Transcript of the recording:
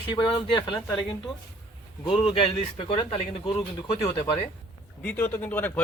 বেশি পরিমাণে দিয়ে ফেলেন তাহলে কিন্তু গরুর গায়ে যদি স্প্রে করেন তাহলে কিন্তু গরুর কিন্তু ক্ষতি হতে পারে। দ্বিতীয়ত কিন্তু অনেক ভয়।